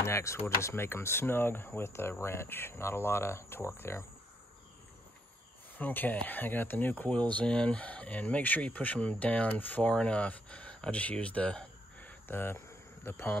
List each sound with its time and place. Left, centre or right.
0.0 s speech: left
5.8 s speech: left
9.8 s speech: centre; by 13.3 s left